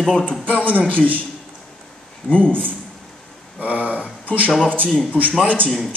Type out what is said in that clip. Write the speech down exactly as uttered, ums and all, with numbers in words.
Able to permanently move, uh, push our team, push my team.